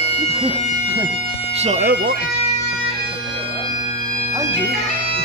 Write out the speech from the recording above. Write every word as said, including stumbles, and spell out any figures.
She's like, oh, what? Andrew?